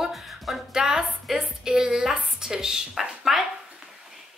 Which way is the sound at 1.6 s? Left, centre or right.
Centre.